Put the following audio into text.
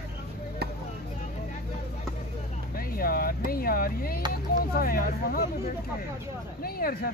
नहीं यार, नहीं यार, ये कौन सा है यार, वहाँ पे बैठ के। नहीं अरशद।